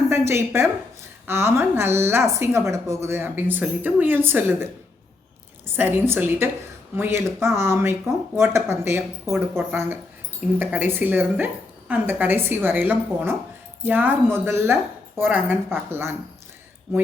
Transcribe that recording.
தான் ஜெயிப்பேன், ஆமை நல்லா அசிங்கப்பட போகுது அப்படின்னு சொல்லிட்டு முயல் சொல்லுது. சரின்னு சொல்லிட்டு முயலுக்கும் ஆமைக்கும் ஓட்டப்பந்தயம் கோடு போடுறாங்க. இந்த கடைசியிலேருந்து அந்த கடைசி வரையிலும் போனோம். யார் முதல்ல போகிறாங்கன்னு பார்க்கலான்னு.